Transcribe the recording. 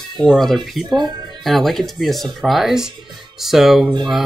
for other people, and I like it to be a surprise. So.